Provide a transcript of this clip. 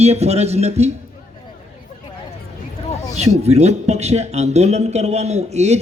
એ ફરજ નથી? શું વિરોધ પક્ષે આંદોલન કરવાનું એ જ?